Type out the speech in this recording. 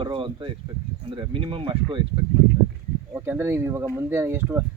ಬರೋ ಅಂತ ಎಕ್ಸ್ಪೆಕ್ಟ್, ಅಂದರೆ ಮಿನಿಮಮ್ ಅಷ್ಟು ಎಕ್ಸ್ಪೆಕ್ಟ್ ಮಾಡ್ತಾ ಇದ್ದೀವಿ. ಓಕೆ, ಅಂದರೆ ನೀವು ಇವಾಗ ಮುಂದೆ ಎಷ್ಟು?